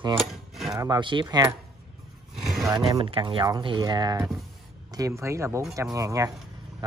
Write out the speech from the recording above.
Nha. Đó, bao ship ha. Rồi anh em mình cần dọn thì thêm phí là 400.000 nha.